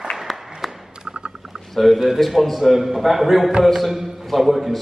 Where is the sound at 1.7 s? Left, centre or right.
Centre.